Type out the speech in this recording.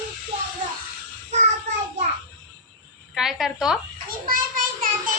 काय करतो?